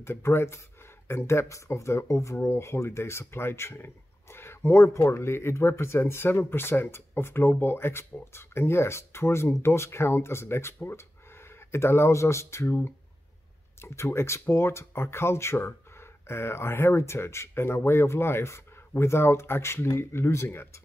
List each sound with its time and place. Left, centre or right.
0.0 s speech: left